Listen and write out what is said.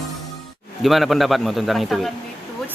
Gimana pendapatmu tentang itu, Wi?